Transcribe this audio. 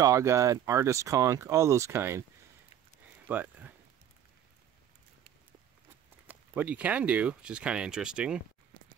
Chaga, and artist conch, all those kind. But what you can do, which is kind of interesting,